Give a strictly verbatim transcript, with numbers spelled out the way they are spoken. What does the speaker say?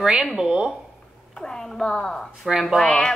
Granbull. Granbull. Granbull.